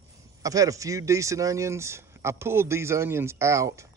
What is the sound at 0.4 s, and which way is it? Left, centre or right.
A man's voice, centre.